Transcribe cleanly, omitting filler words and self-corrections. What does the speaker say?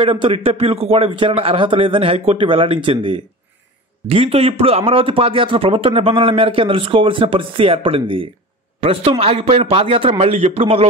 వేయడంతో రిట్ అప్పీలుకు కూడా విచారణ అర్హత లేదని హైకోర్టు వెల్లడించింది. దీంతో ఇప్పుడు అమరావతి పాదయాత్ర ప్రభుత్వ నిబంధనల మేరకే నడుచుకోవాల్సిన పరిస్థితి ఏర్పడింది. ప్రస్తుతం ఆగిపోయిన పాదయాత్ర మళ్లీ ఎప్పుడు మొదలవుతుందో.